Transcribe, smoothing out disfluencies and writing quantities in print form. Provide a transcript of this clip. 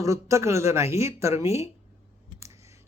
वृत्त कळलं नाही तर मी.